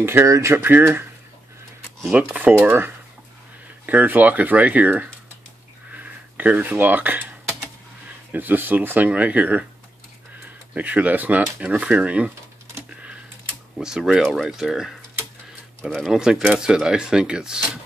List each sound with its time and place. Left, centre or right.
0.0 s speech: right
0.3 s speech: right
0.6 s speech: right
2.3 s speech: right
8.3 s speech: right
10.7 s speech: right
13.7 s speech: centre
16.0 s speech: centre